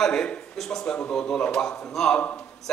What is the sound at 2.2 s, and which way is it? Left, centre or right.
Speech, left.